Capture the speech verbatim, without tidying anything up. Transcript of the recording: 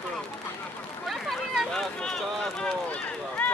Czas, czas.